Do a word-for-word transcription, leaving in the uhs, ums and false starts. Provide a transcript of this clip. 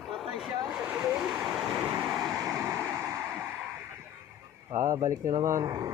Patay siya sa kulong. Ah, balik na naman.